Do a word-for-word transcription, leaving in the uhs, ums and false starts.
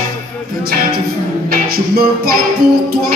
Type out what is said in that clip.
Petite fille, je me bats pour toi.